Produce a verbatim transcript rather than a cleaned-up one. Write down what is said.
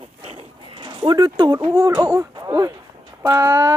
อู้ดูตูดอู้อู้อู้อู้ปา